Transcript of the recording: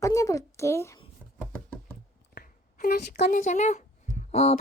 꺼내볼게. 하나씩 꺼내자면.